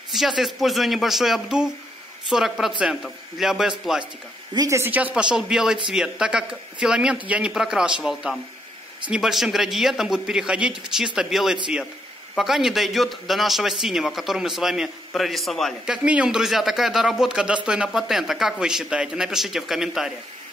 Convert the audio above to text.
Сейчас я использую небольшой обдув 40% для АБС пластика. Видите, сейчас пошел белый цвет, так как филамент я не прокрашивал там. С небольшим градиентом будет переходить в чисто белый цвет, пока не дойдет до нашего синего, который мы с вами прорисовали. Как минимум, друзья, такая доработка достойна патента. Как вы считаете? Напишите в комментариях.